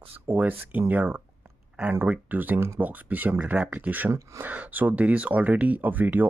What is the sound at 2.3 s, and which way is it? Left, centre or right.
Speech, right.